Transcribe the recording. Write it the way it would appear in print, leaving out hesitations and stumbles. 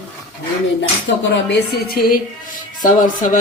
હવે અમે નાસ્તો કરવા બેસી છીએ સવાર સવાર.